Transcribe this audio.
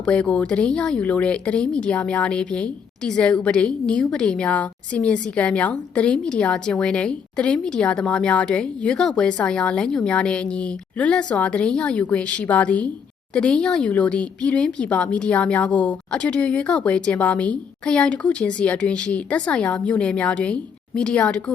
ပွဲကိုသတင်းရယူလိုတဲ့သတင်းမီဒီယာများအနေဖြင့်တည်ဆဲဥပဒေ၊နည်းဥပဒေများ၊စည်းမျဉ်းစည်းကမ်းများ၊သတင်းမီဒီယာကျင့်ဝတ်နဲ့သတင်းမီဒီယာသမားများအတွက်ရွေးကောက်ပွဲဆိုင်ရာလမ်းညွှန်များနဲ့အညီလွတ်လပ်စွာသတင်းရယူခွင့်ရှိပါသည်။သတင်းရယူလိုသည့်ပြည်တွင်းပြည်ပမီဒီယာများကိုအထွေထွေရွေးကောက်ပွဲကျင်းပမီခရိုင်တစ်ခုချင်းစီအတွင်းရှိသက်ဆိုင်ရာမြို့နယ်များတွင်မီဒီယာတစ်ခု